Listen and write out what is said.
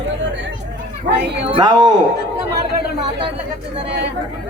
ನಾವು.